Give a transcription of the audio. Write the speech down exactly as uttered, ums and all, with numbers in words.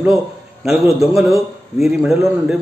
నలుగురు దొంగలు వీరి మెడలో నుండి.